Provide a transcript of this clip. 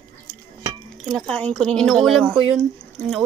Kinakain ko rin yung dalawa. Inuulam ko yun.